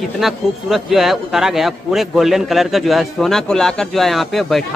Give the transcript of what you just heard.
कितना खूबसूरत जो है उतारा गया, पूरे गोल्डन कलर का जो है सोना को लाकर जो है यहाँ पे बैठा।